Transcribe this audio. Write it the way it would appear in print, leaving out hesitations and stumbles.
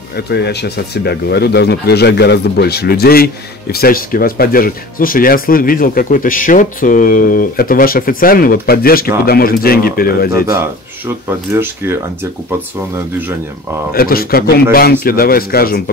Это я сейчас от себя говорю, должно приезжать гораздо больше людей и всячески вас поддерживать. Слушай, я видел какой-то счет, это ваш официальный вот поддержки, да, куда можно деньги переводить? Это, да, счет поддержки антиоккупационного движения. Это ж в каком банке, давай скажем,